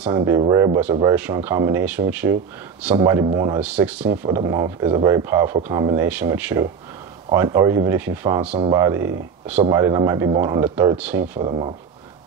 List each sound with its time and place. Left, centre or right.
0.0 s speech: centre
11.4 s speech: centre